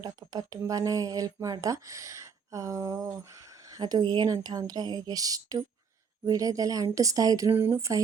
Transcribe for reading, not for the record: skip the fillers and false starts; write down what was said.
ಪಾಪ ತುಂಬಾ ಹೆಲ್ಪ್ ಮಾಡ್ದ. ಅದು ಏನಂತ ಅಂದರೆ, ಎಷ್ಟು ವೀಳ್ಯದೆಲೆ ಅಂಟಿಸ್ತಾ ಇದ್ರೂ.